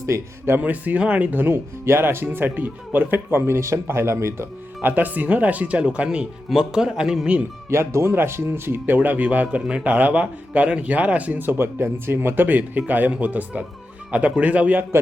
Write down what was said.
त्यामुळे सिंह आणि धनु या राशींसाठी परफेक्ट कॉम्बिनेशन पाहायला मिळतं. आता सिंह राशीच्या लोकांनी मकर आणि मीन या दोन राशींशी तेवढा विवाह करणे टाळावा, कारण ह्या राशींसोबत त्यांचे मतभेद हे कायम होत असतात. आता पुढे जाऊया.